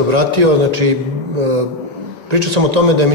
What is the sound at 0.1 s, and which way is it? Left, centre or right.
Speech, right.